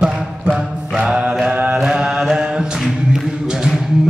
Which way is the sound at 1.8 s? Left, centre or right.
Centre.